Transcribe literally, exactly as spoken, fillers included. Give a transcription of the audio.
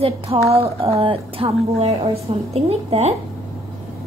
A tall uh, tumbler or something like that.